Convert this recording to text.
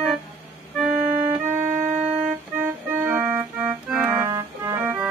(no speech)